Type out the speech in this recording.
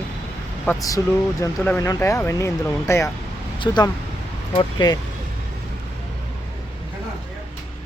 పక్షులు, జంతువులు అవన్నీ ఉంటాయా? అవన్నీ ఇందులో ఉంటాయా? చూద్దాం. ఓకే.